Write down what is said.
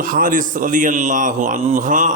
Harris ரலியல்லாஹு அன்ஹா.